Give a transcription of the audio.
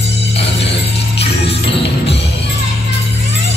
I got the juice, oh my God.